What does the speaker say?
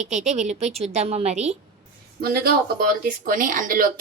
అయితే వెళ్ళిపోయి చూద్దామా మరి. ముందుగా ఒక బౌల్ తీసుకొని అందులోకి